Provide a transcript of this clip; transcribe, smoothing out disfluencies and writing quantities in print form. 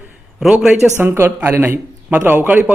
रोगराईचे संकट आले नाही. मात्र अवकाळी.